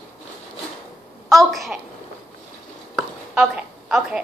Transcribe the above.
Okay. Okay.